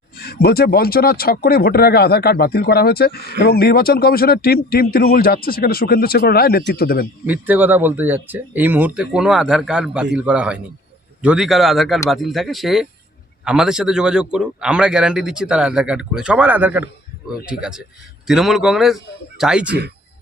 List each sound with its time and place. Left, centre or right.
0.2 s speech: left
7.3 s a man's voice: centre